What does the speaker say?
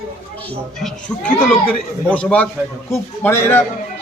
শিক্ষিত লোকদের বসবাস খুব, মানে এরা।